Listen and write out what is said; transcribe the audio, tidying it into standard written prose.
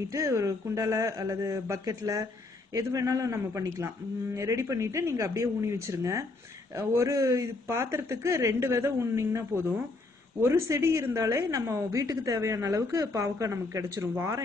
ஒரு குண்டால அல்லது பக்கெட்டில் எது வேணாலும் நம்ம பண்ணிக்கலாம். ரெடி பண்ணிட்டு நீங்கள் அப்படியே ஊனி வச்சிருங்க. ஒரு பாத்திரத்துக்கு 2 விதை ஊனிங்கன்னா போதும். ஒரு செடி இருந்தாலே நம்ம வீட்டுக்கு தேவையான அளவுக்கு பாவக்காய் நமக்கு கிடைச்சிரும். வாரம்.